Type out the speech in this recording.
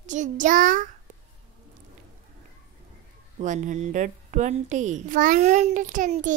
Jija. 120. 120.